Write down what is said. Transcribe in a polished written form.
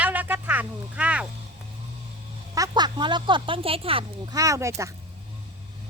แล้วก็ถ่านหุงข้าว ถ้ากวักมรกตต้องใช้ถ่านหุงข้าวด้วยจ้ะ